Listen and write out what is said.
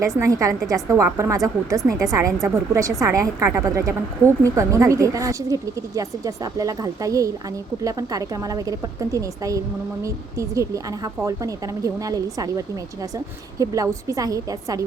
नाही, कारण ते जास्त वापर माझा होतच नाही त्या साड्यांचा. भरपूर अशा साड्या आहेत काठापदराच्या, पण खूप मी कमी घालते. घेताना अशीच घेतली की ती जास्तीत जास्त आपल्याला घालता येईल आणि कुठल्या पण कार्यक्रमाला वगैरे पटकन ती नेसता येईल, म्हणून मग मी तीच घेतली. आणि हा फॉल पण येताना मी घेऊन आलेली साडीवरती मॅचिंग असं. हे ब्लाऊज पीस आहे त्याच साडी.